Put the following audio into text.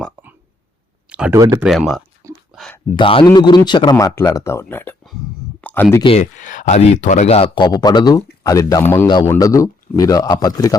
అటువంటి ప్రేమ దానిని గురించి అక్కడ మాట్లాడుతూ ఉన్నాడు. అందుకే అది త్వరగా కోపపడదు, అది డంబంగా ఉండదు. మీరు ఆ పత్రిక.